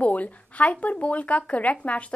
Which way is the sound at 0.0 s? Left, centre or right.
Left.